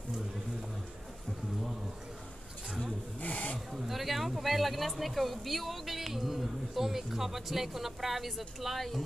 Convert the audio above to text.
Torej, gremo povedala, jaz nekaj o biogli in to mi kaj pač lejko napravi za tla in.